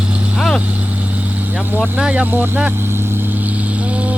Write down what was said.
เอ้า อย่าหมดนะ อย่าหมดนะ โอ้